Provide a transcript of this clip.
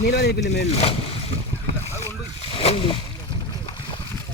നീലവല ഇരിപ്പില്ലേ മേളിൽ? അതുകൊണ്ട്.